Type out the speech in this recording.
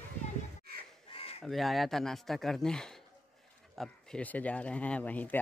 अभी आया था नाश्ता करने, अब फिर से जा रहे हैं वहीं पे।